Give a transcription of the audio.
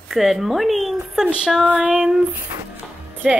Good morning, sunshines. Today